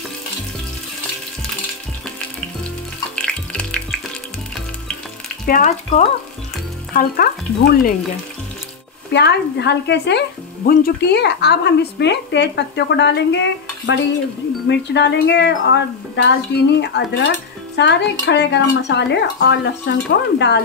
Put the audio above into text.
प्याज को हल्का भून लेंगे। प्याज हल्के से भुन चुकी है। अब हम इसमें तेज पत्ते को डालेंगे, बड़ी मिर्च डालेंगे और दालचीनी, अदरक, सारे खड़े गरम मसाले और लहसुन को डाल।